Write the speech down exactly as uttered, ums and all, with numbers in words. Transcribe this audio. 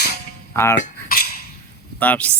আর তার।